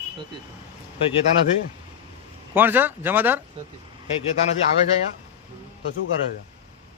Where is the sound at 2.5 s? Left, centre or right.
Centre.